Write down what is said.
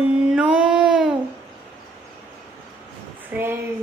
No. Friend.